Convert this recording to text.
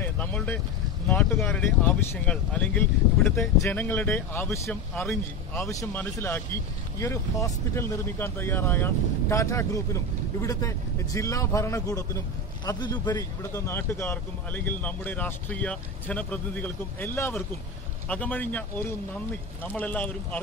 നമ്മളുടെ നാട്ടുകാരുടെ ആവശ്യങ്ങൾ അല്ലെങ്കിൽ ഇവിടുത്തെ ജനങ്ങളുടെ ആവശ്യം അറിഞ്ഞ് ആവശ്യം മനസ്സിലാക്കി ഈ ഒരു ഹോസ്പിറ്റൽ നിർമ്മിക്കാൻ തയ്യാറായ ടാറ്റ ഗ്രൂപ്പിനും ഇവിടുത്തെ ജില്ലാ ഭരണകൂടത്തിനും അതിലുപരി ഇവിടുത്തെ നാട്ടുകാർക്കും അല്ലെങ്കിൽ നമ്മുടെ രാഷ്ട്രീയ ജനപ്രതിനിധികൾക്കും എല്ലാവർക്കും അകമഴിഞ്ഞ ഒരു നന്ദി നമ്മളെല്ലാവരും.